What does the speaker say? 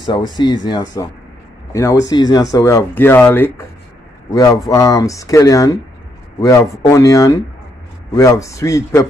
So we season so. In our season so we have garlic, we have scallion, we have onion, we have sweet pepper.